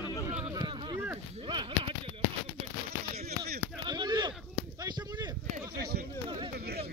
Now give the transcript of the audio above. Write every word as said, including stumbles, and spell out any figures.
راح راح. طيب منير.